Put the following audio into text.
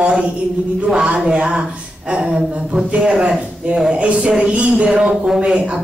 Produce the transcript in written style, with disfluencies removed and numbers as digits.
Individuale a poter essere libero come.